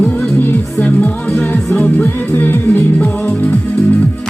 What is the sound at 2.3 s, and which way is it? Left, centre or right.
Music, left.